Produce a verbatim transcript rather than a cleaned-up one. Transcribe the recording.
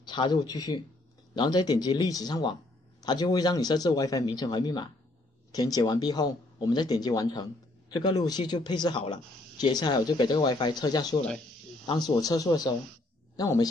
插入继续，然后再点击立即上网，它就会让你设置 WiFi 名称和密码。填写完毕后，我们再点击完成，这个路由器就配置好了。接下来我就给这个 WiFi 测下速了。当时我测速的时候，让我没。